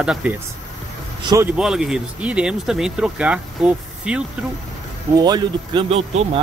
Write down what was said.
Cada peça. Show de bola, guerreiros. Iremos também trocar o filtro, o óleo do câmbio automático.